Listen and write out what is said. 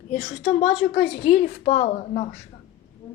Я щось там бачу, якась гіль впала наша.